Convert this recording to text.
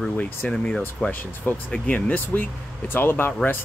Week, sending me those questions. Folks, again, this week, it's all about wrestling.